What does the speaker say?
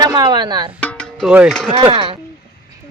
मावानार। होय। हाँ।